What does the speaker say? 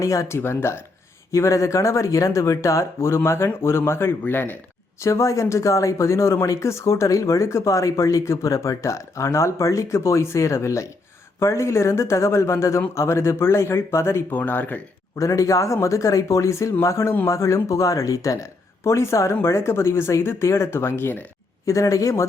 பணியாற்றி வந்தார். இவரது கணவர் இறந்துவிட்டார். ஒரு மகன், ஒரு மகள் உள்ளனர். செவ்வாயன்று காலை 11 மணிக்கு ஸ்கூட்டரில் வழுக்குப்பாறை பள்ளிக்கு புறப்பட்டார். ஆனால் பள்ளிக்கு போய் சேரவில்லை. பள்ளியிலிருந்து தகவல் வந்ததும் அவரது பிள்ளைகள் பதறிப்போனார்கள். உடனடியாக மதுக்கரை போலீசில் மகனும் மகளும் புகார் அளித்தனர். போலீசாரும் வழக்கு பதிவு செய்து தேடத் துவங்கியனர். இதனிடையே.